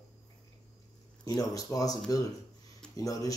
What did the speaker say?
You know, responsibility. You know, this